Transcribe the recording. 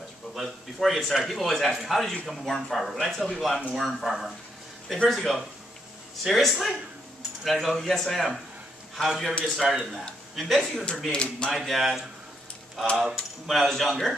But before I get started, people always ask me, how did you become a worm farmer? When I tell people I'm a worm farmer, they first go, seriously? And I go, yes, I am. How did you ever get started in that? And basically for me, my dad, when I was younger,